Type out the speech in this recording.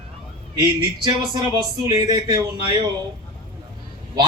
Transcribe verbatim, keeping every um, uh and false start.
ఈ నిత్యావసర వస్తువులు ఏదైతే ఉన్నాయో.